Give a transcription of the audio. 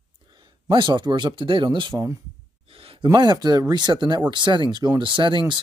My software is up to date on this phone. We might have to reset the network settings. Go into settings.